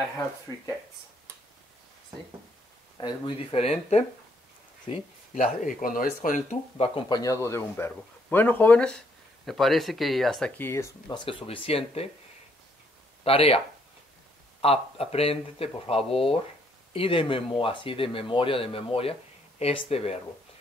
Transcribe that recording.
I have three cats. ¿Sí? Es muy diferente, ¿sí? Y cuando es con el to, va acompañado de un verbo. Bueno, jóvenes, me parece que hasta aquí es más que suficiente. Tarea. Apréndete, por favor, y de memoria, así de memoria, de memoria, este verbo.